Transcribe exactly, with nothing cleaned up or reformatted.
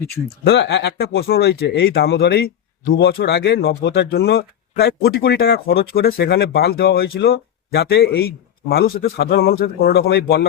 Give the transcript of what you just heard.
কিছুই। দাদা, এ- একটা প্রশ্ন রয়েছে, এই দামোদরেই দু বছর আগে নব্যতার জন্য প্রায় কোটি কোটি টাকা খরচ করে সেখানে বাঁধ দেওয়া হয়েছিল, যাতে এই মানুষ, সাধারণ মানুষের কোনো রকম এই বন্যা।